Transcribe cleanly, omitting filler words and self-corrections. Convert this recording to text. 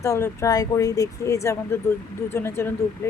তাহলে ট্রাই করেই দেখি। এই যে আমাদের দুজনের জন্য দু প্লেট।